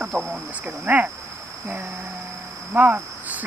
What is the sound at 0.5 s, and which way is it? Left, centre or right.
Speech, right.